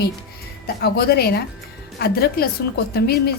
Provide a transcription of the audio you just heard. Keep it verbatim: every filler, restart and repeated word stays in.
मीठ. तर अगोदर आहे ना अद्रक, लसूण, कोथिंबीर, मिरची.